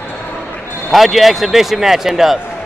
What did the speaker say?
How'd your exhibition match end up?